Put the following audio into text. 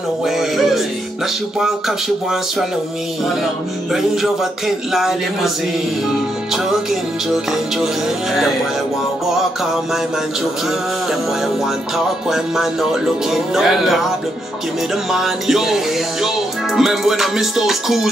Away. Now she want come, she want swallow me. Range Rover tint like limousine. Joking, joking, joking. Them boy want walk on my man joking. Them boy want talk when man not looking. No problem, give me the money. Yo, yo, remember when I missed those calls?